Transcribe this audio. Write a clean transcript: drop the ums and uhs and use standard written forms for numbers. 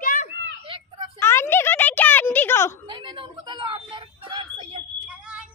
Aunty को देखिए, aunty को। नहीं नहीं, उनको दे लो आप, मेरे सही है।